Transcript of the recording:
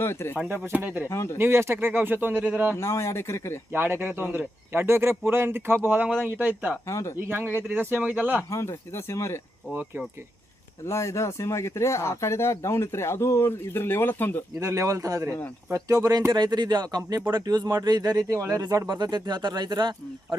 ಐತ್ರಿ. 100% ಐತ್ರಿ. ಹ್ಞೂ ರೀ. ನೀವು ಎಷ್ಟು ಎಕರೆಗೆ ಔಷಧ ತೊಗೊಂಡಿರಿ ಇದ್ರ? ನಾವು 2 ಎಕರೆ ರೀ. 2 ಎಕರೆ ತೊಗೊಂಡ್ರಿ. 2 ಎಕರೆ ಪೂರಾ ಏನೈತಿ ಕಬ್ಬು ಹೋದಂಗ ಹೋದಂಗ ಇಟ ಇತ್ತ. ಹ್ಞೂ ರೀ. ಈಗ ಹೆಂಗ್ ಆಗೈತ್ರಿ? ಇದ ಸೇಮ್ ಆಗೈತಲ್ಲ? ಹ್ಞೂ ರೀ, ಇದ ಸೇಮ ರೀ. Okay okay. ಎಲ್ಲ ಇದ ಸೇಮ್ ಆಗೈತ್ರಿ. ಆ ಕಡೆದ ಡೌನ್ ಐತ್ರಿ, ಅದು ಇದ್ರ ಲೆವೆಲ್ ತಂದು. ಇದ್ರ ಲೆವೆಲ್ ತಂದ್ರಿ. ಪ್ರತಿಯೊಬ್ಬರು ಏನೈತಿ ರೈತರು ಇದು company product use ಮಾಡ್ರಿ, ಇದೇ ರೀತಿ ಒಳ್ಳೆ ರಿಸಲ್ಟ್ ಬರ್ತೈತಿ ಅಂತ ಹೇಳ್ತಾರ ರೈತರ.